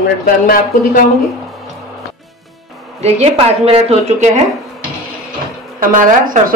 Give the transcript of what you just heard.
Minute बाद मैं आपको दिखाऊंगी। देखिए 5 मिनट हो चुके हैं, हमारा सरसों।